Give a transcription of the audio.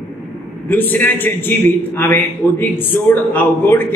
दुसऱ्याचें जिवीत हांवें अदीक जोड अवघड.